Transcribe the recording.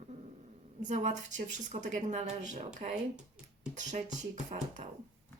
Załatwcie wszystko tak, jak należy, ok? Trzeci kwartał.